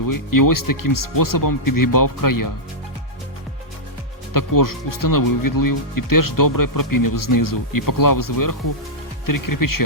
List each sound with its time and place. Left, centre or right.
0.0 s speech: left
4.4 s speech: left